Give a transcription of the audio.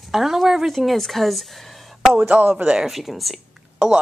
I don't know where everything is because, oh, it's all over there if you can see. A lot.